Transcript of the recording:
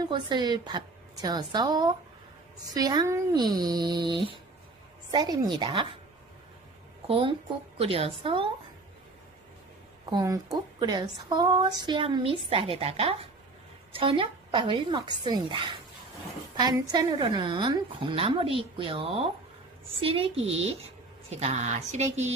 곳을 밥쳐서 수향미 쌀입니다. 곰국 끓여서 수향미 쌀에다가 저녁밥을 먹습니다. 반찬으로는 콩나물이 있고요. 시래기, 제가 시래기.